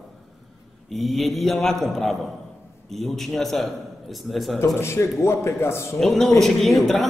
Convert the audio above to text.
E ele ia lá, comprava. E eu tinha essa Então tu chegou a pegar som? Eu não, eu cheguei a entrar.